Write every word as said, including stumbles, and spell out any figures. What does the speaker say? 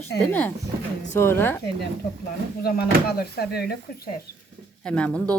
Değil mi? Evet, Sonra erkenden toplanır. Bu zamana kalırsa böyle küser. Hemen bunu.